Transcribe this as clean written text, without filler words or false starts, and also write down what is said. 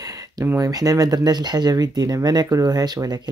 المهم حنا ما درناش الحاجة بيدينا ما ناكلوهاش، ولكن.